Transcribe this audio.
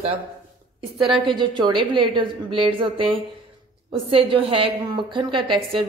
इस तरह के जो चौड़े ब्लेड्स होते हैं उससे जो है मक्खन का टेक्सचर।